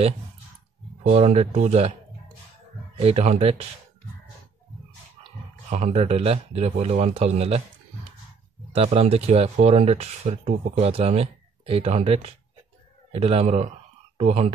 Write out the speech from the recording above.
400 2 ଯା 800, 100 ରହିଲା, 0 ପକେଇଲେ 1000 ହେଲା। ତାପରେ ଆମେ ଦେଖିବା 402 ପକେଇବା ଆମେ 800, ଏଇଟା ହେଲା ଆମର 200।